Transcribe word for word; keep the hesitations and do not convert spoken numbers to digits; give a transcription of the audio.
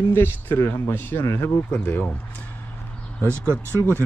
침대 시트를 한번 시연을 해볼 건데요. 여지껏 출고된